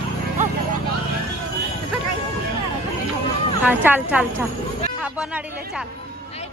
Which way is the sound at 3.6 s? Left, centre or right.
Centre.